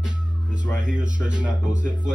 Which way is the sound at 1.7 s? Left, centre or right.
Right.